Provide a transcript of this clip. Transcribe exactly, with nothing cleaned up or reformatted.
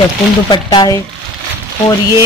Chiffon दुपट्टा है और ये।